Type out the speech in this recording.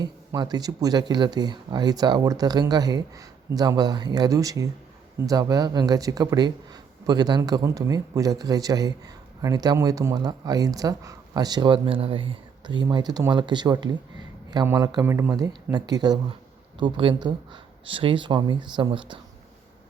मातेची पूजा केली जाते. आईचा आवडता रंग आहे जांभळा. या दिवशी जांभळ्या रंगाचे कपडे परिधान करून तुम्ही पूजा करायची आहे आणि त्यामुळे तुम्हाला आईंचा आशीर्वाद मिळणार आहे. तर ही माहिती तुम्हाला कशी वाटली हे आम्हाला कमेंटमध्ये नक्की कळवा. तोपर्यंत श्री स्वामी समर्थ.